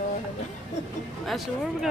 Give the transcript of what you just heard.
Ashley, where we going?